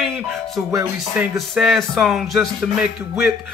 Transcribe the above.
So where we sing a sad song just to make it whip.